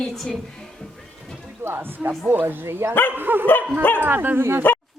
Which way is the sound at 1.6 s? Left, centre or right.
Right.